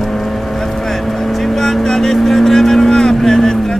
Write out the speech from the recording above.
Aspetta, 50, destra 3 meno apre, destra.